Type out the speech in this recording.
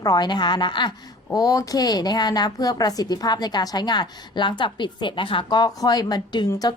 ร้อยนะคะนะอ่ะโอเคนะคะนะเพื่อประสิทธิภาพในการใช้งานหลังจากปิดเสร็จนะคะ ก็ค่อยมาดึงเจ้า